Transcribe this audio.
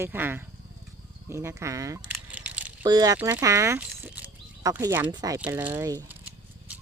ค่ะ นี่นะคะ เปลือกนะคะ เอาขยำใส่ไปเลย